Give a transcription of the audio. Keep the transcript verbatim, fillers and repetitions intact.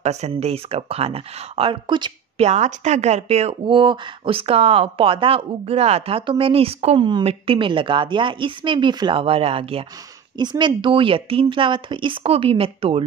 पसंद है इसका खाना। और कुछ प्याज था घर पे, वो उसका पौधा उग रहा था तो मैंने इसको मिट्टी में लगा दिया, इसमें भी फ्लावर आ गया। इसमें दो या तीन फ्लावर थे, इसको भी मैं तोड़।